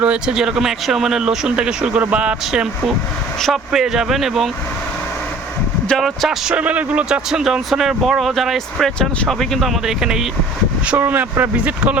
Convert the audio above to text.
রয়েছে, যেরকম 100 ml lotion থেকে শুরু করে বাথ, শ্যাম্পু সব পেয়ে যাবেন। এবং যারা 400 ml গুলো চাচ্ছেন, জনসনের বড় যারা স্প্রে চান, সবই কিন্তু আমাদের এখানে এই শোরুমে আপনারা ভিজিট করলে।